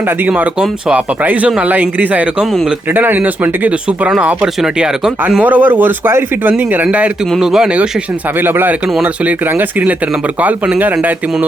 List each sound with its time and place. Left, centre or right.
1.2 s speech: right
4.6 s speech: centre
5.4 s speech: right
6.1 s speech: right
6.5 s speech: right
6.8 s speech: right
7.3 s speech: centre
8.4 s speech: right